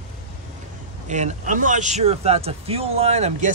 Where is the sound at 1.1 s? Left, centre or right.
Right.